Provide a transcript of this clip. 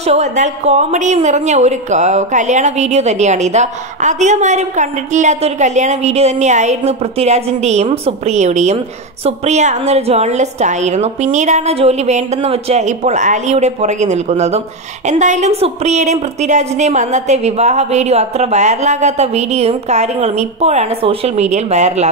എന്നാൽ കോമഡിയും നിറഞ്ഞ ഒരു കല്യാണ വീഡിയോ തന്നെയാണിത്. അധികമാരും കണ്ടിട്ടില്ലാത്തൊരു കല്യാണ വീഡിയോ തന്നെയായിരുന്നു പൃഥ്വിരാജിന്റെയും സുപ്രിയയുടെയും. സുപ്രിയ അന്നൊരു ജേർണലിസ്റ്റ് ആയിരുന്നു. പിന്നീടാണ് ജോലി വേണ്ടെന്ന് വെച്ച് ഇപ്പോൾ ആലിയുടെ പുറകെ നിൽക്കുന്നതും. എന്തായാലും സുപ്രിയയുടെയും പൃഥ്വിരാജിന്റെയും അന്നത്തെ വിവാഹ വീഡിയോ അത്ര വൈറലാകാത്ത വീഡിയോയും കാര്യങ്ങളും ഇപ്പോഴാണ് സോഷ്യൽ മീഡിയയിൽ വൈറലാകുന്നത്.